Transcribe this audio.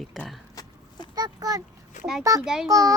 그러니까. 오빠 거, 나 오빠 기다리는. 거.